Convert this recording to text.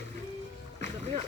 Sabi nga.